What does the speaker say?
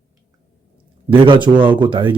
내가 좋아하고 나에게